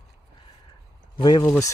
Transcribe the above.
Виявилося,